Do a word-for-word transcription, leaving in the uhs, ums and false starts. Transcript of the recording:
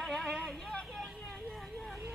Yeah, yeah, yeah, yeah, yeah, yeah, yeah.